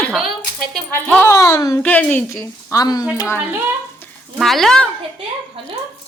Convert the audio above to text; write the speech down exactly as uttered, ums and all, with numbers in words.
খেতে ভালো। হম, খেয়ে নিয়েছি। আম, খেতে ভালো। ভালো। খেতে ভালো।